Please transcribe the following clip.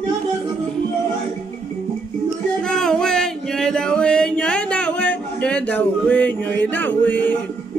Na we, nyoeda we, nyoeda we, nyoeda we, nyoeda we.